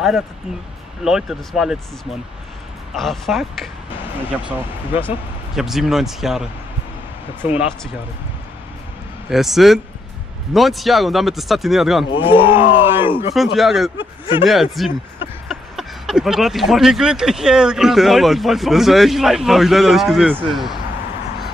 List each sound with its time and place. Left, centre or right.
1.0 s speech: centre
3.0 s speech: centre
9.3 s speech: centre
12.1 s speech: left
12.5 s speech: centre
13.9 s a man's voice: left
14.4 s speech: centre